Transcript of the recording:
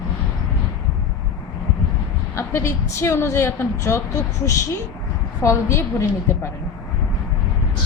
আপনার ইচ্ছে অনুযায়ী আপনার যত খুশি ফল দিয়ে ভরে নিতে পারেন।